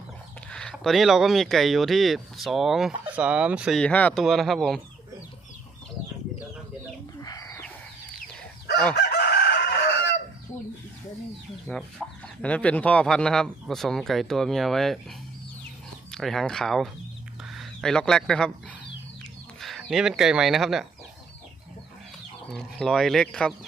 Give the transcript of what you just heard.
ตอนนี้เราก็มีไก่อยู่ที่2 3 4 5ตัวนะครับผม เอา นะครับ อันนี้เป็นพ่อพันธุ์นะครับ ผสมไก่ตัวเมียไว้ ไอ้หางขาว ไอ้ล็อกแรกนะครับ นี่เป็นไก่ใหม่นะครับเนี่ย รอยเล็กครับ